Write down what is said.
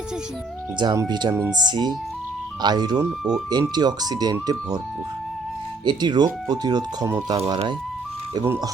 জাম vitamin C, iron ও অ্যান্টিঅক্সিডেন্টে ভরপুর। এটি রোগ প্রতিরোধ ক্ষমতা বাড়ায় এবং।